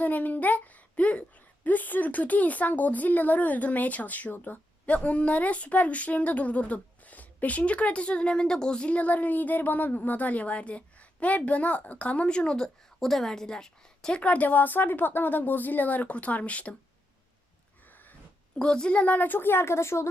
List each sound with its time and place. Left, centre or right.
0.0 s a woman's voice: left
4.9 s speech: left
14.2 s speech: left
18.6 s speech: centre; by 20.1 s left